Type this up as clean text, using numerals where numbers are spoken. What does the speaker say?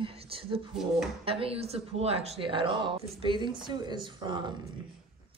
To the pool. I haven't used the pool actually at all. This bathing suit is from